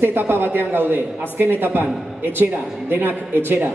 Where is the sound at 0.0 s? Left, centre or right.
Right.